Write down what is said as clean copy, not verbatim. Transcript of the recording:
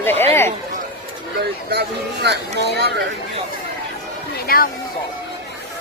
Lễ này. Đây, đã đúng lại ngon quá rồi. Ngày đông.